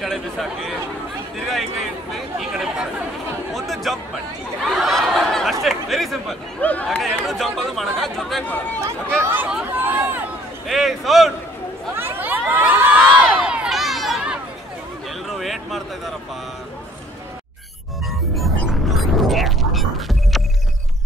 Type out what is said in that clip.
ಕಡೆ ಬಿಸಾಕಿ, ತಿರ್ಗಾ ಈ ಕಡೆ ಇಟ್ಕೊಳ್ಳಿ, ಈ ಕಡೆ ಬಿಸಾಕಿ, ಒಂದು ಜಂಪ್ ಮಾಡಿ ಅಷ್ಟೇ. Very simple. ಯಾಕೆ ಎಲ್ಲರೂ ಜಂಪ್ ಅದು ಮಾಡಕ ಜೊತೆಗೆ ಮಾಡೋಣ. ಓಕೆ, ಏ ಸೌಂಡ್, ಎಲ್ಲರೂ ವೇಟ್ ಮಾಡ್ತಾ ಇದಾರಪ್ಪ.